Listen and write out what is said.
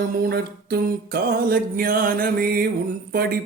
உணர்த்தும் கால ஞானமே உன்.